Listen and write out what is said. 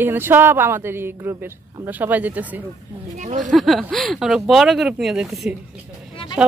এখানে সব আমাদের এই গ্রুপের, আমরা সবাই যেতেছি, আমরা বড় গ্রুপ নিয়ে যেতেছি।